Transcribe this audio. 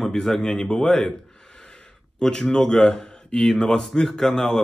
Без огня не бывает. Очень много и новостных каналов.